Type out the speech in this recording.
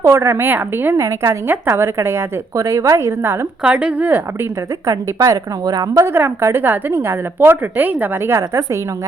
போடுறோமே அப்படின்னு நினைக்காதீங்க, தவறு கிடையாது. குறைவாக இருந்தாலும் கடுகு அப்படின்றது கண்டிப்பாக இருக்கணும். ஒரு 50 கிராம் கடுகாது நீங்கள் அதில் போட்டுட்டு இந்த பரிகாரத்தை செய்யணுங்க.